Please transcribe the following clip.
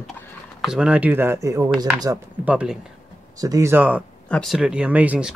Because when I do that, it always ends up bubbling. So these are absolutely amazing.